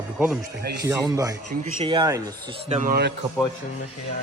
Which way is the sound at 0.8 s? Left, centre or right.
Centre.